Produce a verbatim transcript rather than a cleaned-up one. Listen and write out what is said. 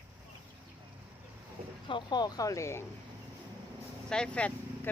ข้าวข้อข้าวแหลง ใส่แฟต